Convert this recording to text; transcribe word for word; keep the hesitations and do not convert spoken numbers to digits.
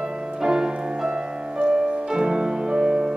(no speech)